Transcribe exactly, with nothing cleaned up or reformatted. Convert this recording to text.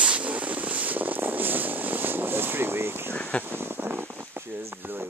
That's pretty weak. She is really.